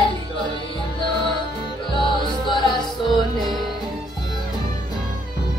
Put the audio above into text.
Cielito lindo, los corazones.